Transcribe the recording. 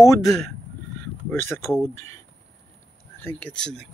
Where's the code? I think it's in the